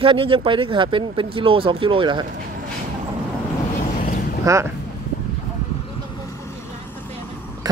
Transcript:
ค่นี้ยังไปได้ค่ะเป็นกิโล2 กิโลเหรอฮะ ฮะ